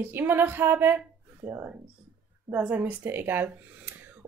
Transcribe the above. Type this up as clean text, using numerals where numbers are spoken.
Ich immer noch habe, der eigentlich da sein müsste, egal.